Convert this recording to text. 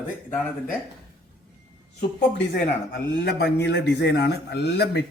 ഇതാണ് ഇതിന്റെ സൂപ്പർ ഡിസൈനാണ്. നല്ല ഭംഗിയുള്ള ഡിസൈനാണ്. നല്ല.